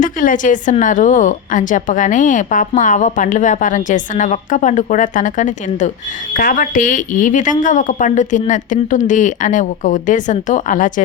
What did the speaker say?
ఎందుకు ఇలా చేస్తున్నారు అని చెప్పగానే, పాపం ఆవ పండ్ల వ్యాపారం చేస్తున్న ఒక్క పండు కూడా తనకని తిందు కాబట్టి ఈ విధంగా ఒక పండు తింటుంది అనే ఒక ఉద్దేశంతో అలా.